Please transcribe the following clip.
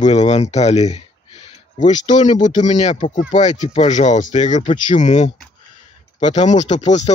Был в Анталии. Вы что-нибудь у меня покупайте, пожалуйста. Я говорю, почему? Потому что после